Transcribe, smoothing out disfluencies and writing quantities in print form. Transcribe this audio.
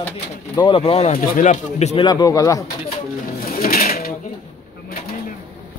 دوله پرونه بسم الله بسم الله په وکړه.